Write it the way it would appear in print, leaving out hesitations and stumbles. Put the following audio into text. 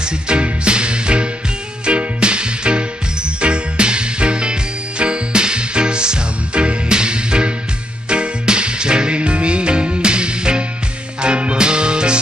Massachusetts. Something telling me I must.